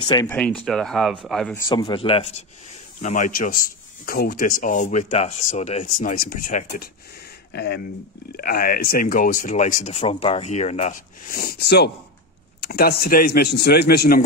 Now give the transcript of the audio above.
Same paint that I have some of it left, and I might just coat this all with that so that it's nice and protected. Same goes for the likes of the front bar here and that. So that's today's mission. Today's mission, I'm